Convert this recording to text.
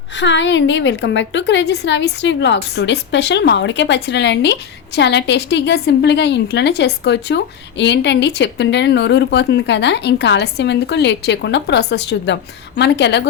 Hi అండి, welcome back to crazy Sravisri vlogs. Today special మామిడికాయ పచ్చడి అండి. చాలా టేస్టీగా సింపుల్గా ఇంట్లోనే చేసుకోవచ్చు. ఏంటండి చెప్తుంటేనే నోరూరిపోతుంది కదా. ఇంకా ఆలస్యం ఎందుకు, లేట్ చేయకుండా ప్రాసెస్ చూద్దాం. మనకి ఎలాగో.